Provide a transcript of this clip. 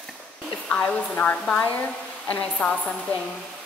If I was an art buyer and I saw something